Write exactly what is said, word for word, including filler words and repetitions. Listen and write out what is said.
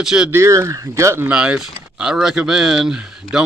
Get you a deer gutting knife. I recommend don't.